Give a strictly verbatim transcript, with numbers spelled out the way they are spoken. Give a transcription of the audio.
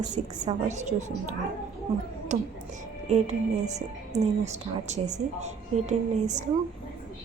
Six hours చూసుంటాను మొత్తం. Eighteen days నేను start చేసి ఎయిటీన్ డేస్లో.